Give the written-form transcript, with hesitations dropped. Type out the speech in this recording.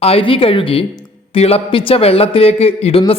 അരി കഴുകി തിളപ്പിച്ച വെള്ളത്തിലേക്ക് ഇടുന്ന.